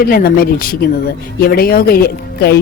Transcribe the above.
നമ്മെ രക്ഷിക്കുന്നത്. എവിടെയോ.